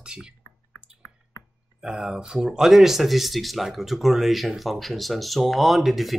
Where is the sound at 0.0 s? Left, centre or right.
Centre.